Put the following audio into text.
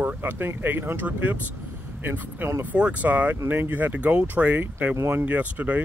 I think 800 pips on the Forex side, and then you had the gold trade that won yesterday.